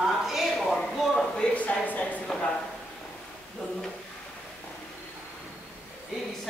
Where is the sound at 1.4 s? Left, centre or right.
Centre.